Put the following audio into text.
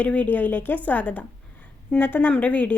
ഒരു വീഡിയോയിലേക്ക് സ്വാഗതം. ഇന്നത്തെ നമ്മുടെ വീഡിയോ.